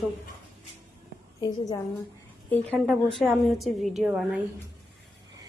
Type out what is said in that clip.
এই যে জানলা, এইখানটা বসে আমি হচ্ছে ভিডিও বানাই।